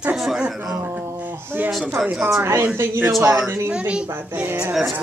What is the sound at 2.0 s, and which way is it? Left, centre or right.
Speech, centre.